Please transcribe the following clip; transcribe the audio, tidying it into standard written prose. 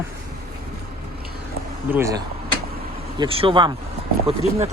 Друзі, якщо вам потрібне